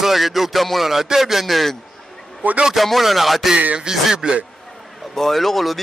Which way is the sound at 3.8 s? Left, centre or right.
Centre.